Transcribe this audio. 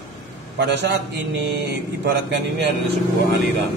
Pada saat ini, ibaratkan ini adalah sebuah aliran.